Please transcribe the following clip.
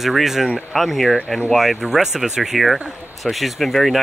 The reason I'm here and why the rest of us are here. So she's been very nice.